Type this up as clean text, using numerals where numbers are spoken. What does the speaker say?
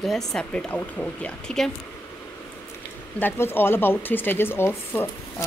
है separate out हो गया, ठीक है। That was all about three stages of।